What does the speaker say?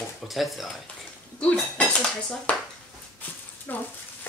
What tastes it like? Good. What's it taste like? No.